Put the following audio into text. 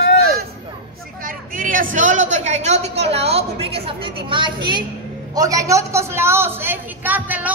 Συγχαρητήρια σε όλο το γιαννιώτικο λαό που μπήκε σε αυτή τη μάχη. Ο γιαννιώτικος λαός έχει κάθε λόγο.